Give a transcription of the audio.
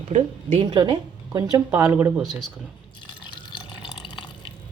ఇప్పుడు దీంట్లోనే కొంచెం పాలు కూడా పోసేసుకుందాం.